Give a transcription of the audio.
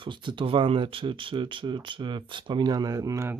Cytowane czy wspominane.